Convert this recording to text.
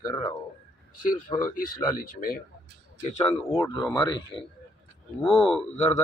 कर रहा हो, सिर्फ इस लालच में कि चंद वोट जो हमारे हैं वो।